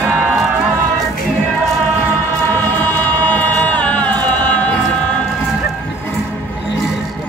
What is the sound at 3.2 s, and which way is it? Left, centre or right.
Music, left.